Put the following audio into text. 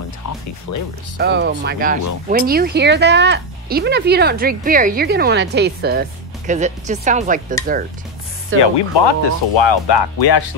And toffee flavors. Oh my gosh. When you hear that, even if you don't drink beer, you're gonna wanna taste this because it just sounds like dessert. So yeah, we bought this a while back. We actually